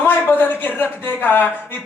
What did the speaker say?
बदल के रख देगा।